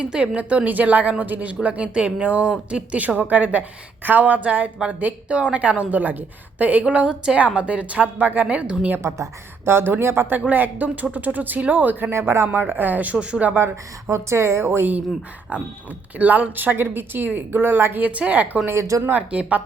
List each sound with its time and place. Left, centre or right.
0.0 s a woman's voice: right
9.0 s a woman's voice: right
9.6 s a woman's voice: right
10.2 s speech: right
12.2 s speech: right
12.5 s speech: right
14.1 s a woman's voice: right
14.6 s a woman's voice: right
15.5 s speech: right
16.8 s a woman's voice: right
18.0 s speech: right
18.7 s a woman's voice: right
19.1 s speech: right